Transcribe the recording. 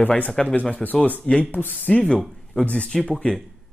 Levar isso a cada vez mais pessoas, e é impossível eu desistir, por quê?